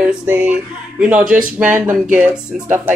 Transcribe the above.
Day, you know, just random gifts and stuff like.